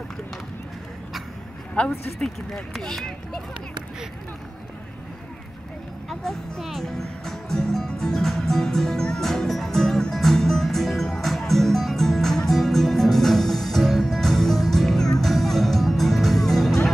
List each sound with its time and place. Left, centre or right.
1.8 s speech: left
2.1 s speech: centre
6.0 s a child's voice: centre
6.9 s music: centre